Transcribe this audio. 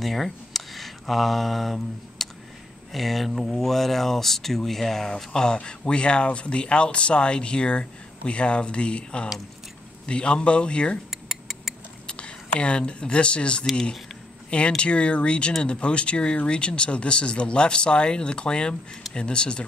There. And what else do we have? We have the outside here. We have the umbo here. And this is the anterior region and the posterior region. So this is the left side of the clam, and this is the